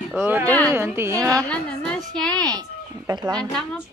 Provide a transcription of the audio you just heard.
Ừ, tôi thì là nó xe. Phải lo.